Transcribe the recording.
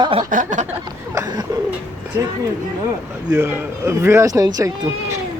Çekmiyordun değil mi? Ya, birkaç tane çektim.